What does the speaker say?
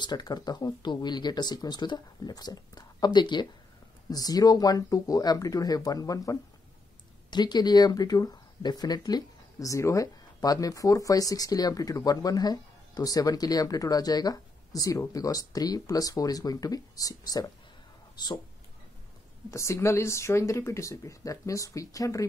Start करता हूँ तो will get a sequence to the left side. अब देखिए 0 1 2 को एम्पलीट्यूड है 1 1 1, 3 के लिए एम्पलीट्यूड डेफिनेटली 0 है, बाद में 4 5 6 के लिए एम्पलीट्यूड 1 1 है, तो 7 के लिए एम्पलीट्यूड आ जाएगा 0, because 3 plus 4 is going to be 7. So the signal is showing the repetitivity, that means we can